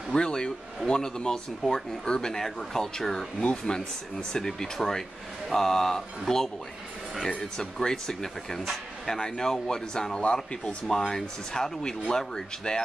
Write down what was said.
Really one of the most important urban agriculture movements in the city of Detroit globally. It's of great significance, and I know what is on a lot of people's minds is how do we leverage that.